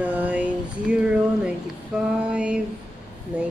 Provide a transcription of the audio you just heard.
90, 95,